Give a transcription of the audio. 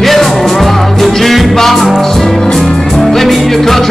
Yeah, rock the jukebox, play me a country.